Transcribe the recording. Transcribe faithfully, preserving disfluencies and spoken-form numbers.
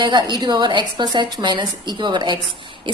जाएगा e to power x plus h minus e की power x.